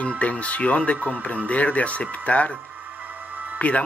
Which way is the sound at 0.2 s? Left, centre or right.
Left.